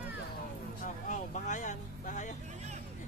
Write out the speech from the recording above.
Oh, bahaya nih, bahaya.